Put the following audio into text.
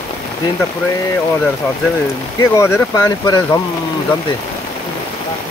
दिन त पुरै अँध्यारो छ, अझै के को अँध्यारो, पानी परेर झमझम।